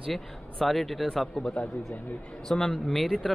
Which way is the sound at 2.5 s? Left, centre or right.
Centre.